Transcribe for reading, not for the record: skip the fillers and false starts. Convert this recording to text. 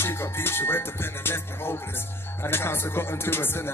She got peach, she read the pen and left me hopeless. And the council got onto us and.